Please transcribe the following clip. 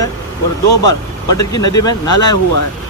और 2 बार पटल की नदी में नहलाया हुआ है।